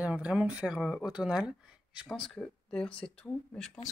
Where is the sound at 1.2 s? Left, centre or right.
Centre.